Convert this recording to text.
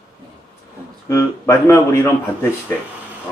네, 그런 거죠. 그 마지막으로 이런 반대 시대.